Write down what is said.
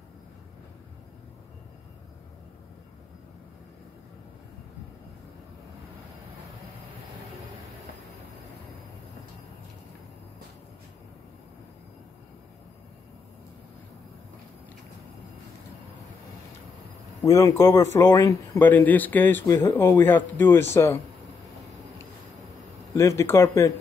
We don't cover flooring, but in this case, all we have to do is lift the carpet.